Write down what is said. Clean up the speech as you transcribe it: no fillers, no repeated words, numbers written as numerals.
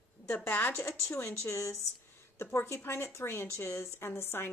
The badge at 2 inches, the porcupine at 3 inches, and the sign